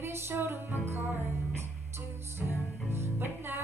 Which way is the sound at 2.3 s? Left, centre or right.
Right.